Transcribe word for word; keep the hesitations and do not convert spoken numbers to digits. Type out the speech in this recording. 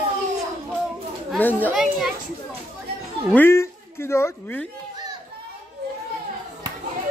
Menya. Oui, qui d'autre? Oui.